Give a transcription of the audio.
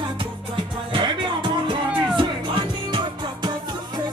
Ẹni ọmọ kan ní sè.